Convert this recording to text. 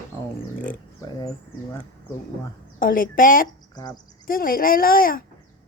เอาเลข8วักตัว เอาเลข8 ครับ ถึงเลขอะไรเลยอ่ะ